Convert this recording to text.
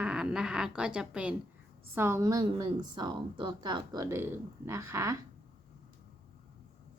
ารนะคะก็จะเป็น 2112 ตัวเก่าตัวเดิมนะคะ